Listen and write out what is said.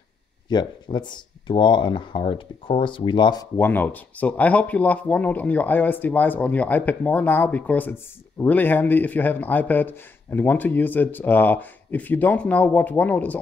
Yeah, let's draw an heart because we love OneNote. So I hope you love OneNote on your iOS device or on your iPad more now, because it's really handy if you have an iPad and want to use it. If you don't know what OneNote is